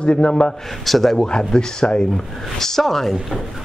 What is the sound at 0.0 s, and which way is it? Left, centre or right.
Speech, left.